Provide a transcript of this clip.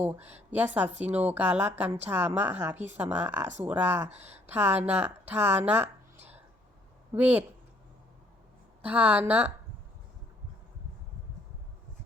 yasassino, kālakañjā mahābhismā asurā